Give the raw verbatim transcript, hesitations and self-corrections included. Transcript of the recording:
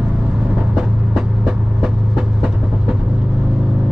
(no speech)